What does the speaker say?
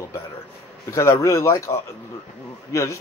Better. Because I really like, just.